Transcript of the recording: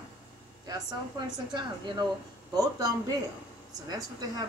There are some points in common. You know, both of them build. So that's what they have.